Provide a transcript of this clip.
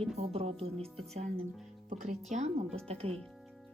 Він оброблений спеціальним покриттям, або такий.